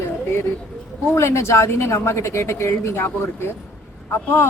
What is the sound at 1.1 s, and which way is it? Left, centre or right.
A woman's voice, left.